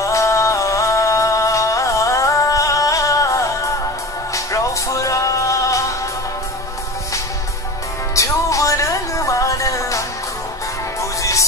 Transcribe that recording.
रावफोरा थेवबो नोङो मानो आंखौ बुजिस।